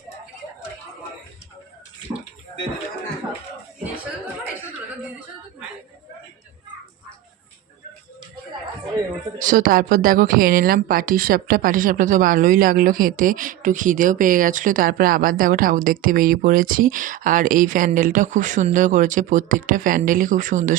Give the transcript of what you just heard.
So তারপর দেখো খেয়ে নিলাম পাটিসাপটা। পাটিসাপটা তো ভালোই লাগলো খেতে, একটু খিদেও পেয়ে গেছিলো। তারপর আবার দেখো ঠাকুর দেখতে বেরিয়ে পড়েছি। আর এই প্যান্ডেলটা খুব সুন্দর করেছে, প্রত্যেকটা প্যান্ডেলই খুব সুন্দর।